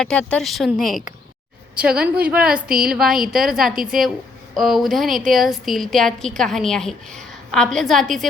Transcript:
7801. छगन भुजबळ असतील वा इतर जातीचे उद्या नेते असतील, त्यात की कहाणी आहे. आपल्या जातीचे.